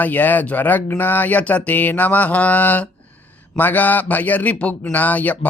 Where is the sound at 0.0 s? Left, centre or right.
Left.